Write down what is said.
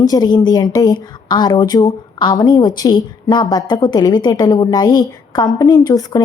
జరిగింది అంటే, ఆ రోజు అవని వచ్చి నా భర్తకు తెలివితేటలు ఉన్నాయి, కంపెనీని చూసుకునే.